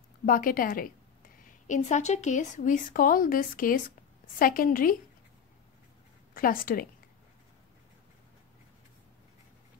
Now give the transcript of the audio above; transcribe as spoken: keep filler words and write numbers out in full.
bucket array. In such a case, we call this case secondary clustering.